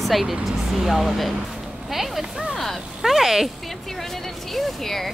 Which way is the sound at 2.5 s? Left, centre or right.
Centre.